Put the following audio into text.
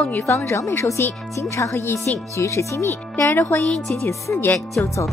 女方仍没收心，经常和异性举止亲密，两人的婚姻仅仅4年就走。